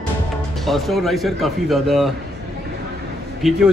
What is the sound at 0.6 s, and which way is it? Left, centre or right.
A man's voice, centre.